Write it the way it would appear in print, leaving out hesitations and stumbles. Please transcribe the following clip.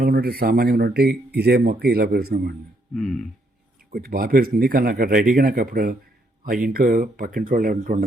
ఉన్నట్టు సామాన్యంగా ఉన్నట్టు ఇదే మొక్క ఇలా పెరుగుతుందండి. కొంచెం బాగా పెరుగుతుంది. కానీ అక్కడ రెడీగా నాకు అప్పుడు ఆ ఇంట్లో పక్కింట్లో వాళ్ళు ఉంటున్నది.